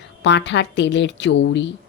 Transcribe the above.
পাঁঠার তেলের চৌরি।